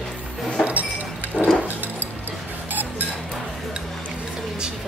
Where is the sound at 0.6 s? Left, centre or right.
Right.